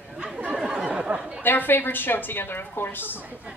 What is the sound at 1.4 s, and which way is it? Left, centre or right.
A woman's voice, left.